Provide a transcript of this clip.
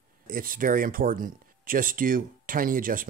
It's very important. Just do tiny adjustments.